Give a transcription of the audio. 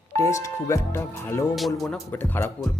Test খুব একটা ভালোও বলবো না, খুব একটা খারাপ বলবো।